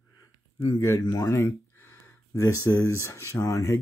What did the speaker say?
Good morning. This is Sean Higgins.